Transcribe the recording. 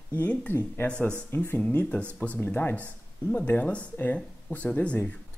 E entre essas infinitas possibilidades, uma delas é o seu desejo.